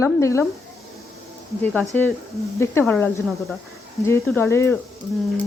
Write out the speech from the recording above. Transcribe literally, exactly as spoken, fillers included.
দেখলাম যে গাছে দেখতে ভালো লাগছে না অতটা, যেহেতু ডালে।